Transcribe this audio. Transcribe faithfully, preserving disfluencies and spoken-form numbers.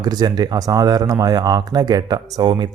അഗ്രജന്റെ അസാധാരണമായ ആജ്ഞ കേട്ട സൗമിത്ര.